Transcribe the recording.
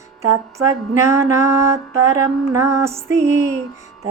తత్వజ్ఞానాత్ పరం నాస్తి.